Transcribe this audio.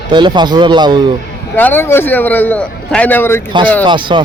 তাহলে 5,000 লাভ হইব। গাড়ার কইছি আমরা খাই না আমরা। 5 5 5।